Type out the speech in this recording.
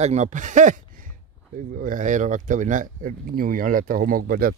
Tegnap olyan helyre raktam, hogy ne nyúljon le a homokba, de.